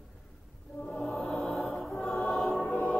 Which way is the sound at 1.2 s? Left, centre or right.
Left.